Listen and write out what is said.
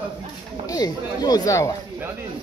Eh, yo oza awa.